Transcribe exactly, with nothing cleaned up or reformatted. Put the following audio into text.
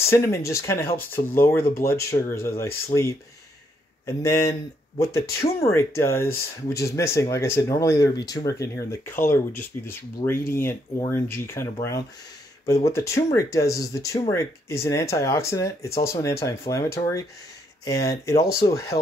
Cinnamon just kinda helps to lower the blood sugars as I sleep. And then what the turmeric does, which is missing, like I said, normally there would be turmeric in here and the color would just be this radiant orangey kind of brown. But what the turmeric does is the turmeric is an antioxidant. It's also an anti-inflammatory, and it also helps.